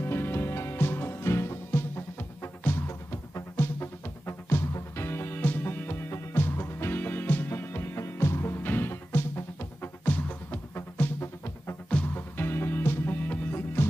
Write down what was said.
We can.